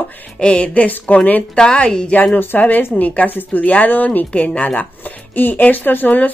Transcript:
desconecta y ya no sabes ni qué has estudiado ni qué nada. Y estos son los